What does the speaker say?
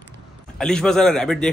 अलीशबा ज़रा रैबिट देख।